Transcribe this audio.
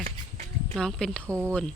น้องเป็นโทน